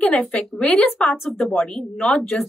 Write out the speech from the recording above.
Can affect various parts of the body, not just